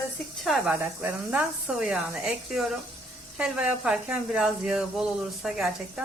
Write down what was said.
Klasik çay bardaklarından sıvı yağını ekliyorum. Helva yaparken biraz yağı bol olursa gerçekten